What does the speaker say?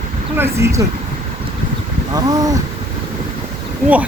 폴라리스 이튼. 아, 우와.